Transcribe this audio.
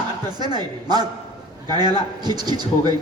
तसं नाही रे. मग? गळ्याला खिचखिच हो गई.